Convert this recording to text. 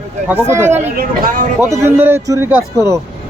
থাকো কোথায়? কতদিন ধরে এই চুরির কাজ করো?